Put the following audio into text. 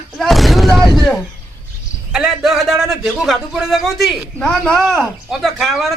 એટલે જીવ જાય છે. એટલે 10 દાડાને ભેગું ખાધું પડે છે કૌથી. ના ના. આમ તો ખાવાનું.